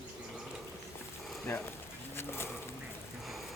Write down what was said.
Ya.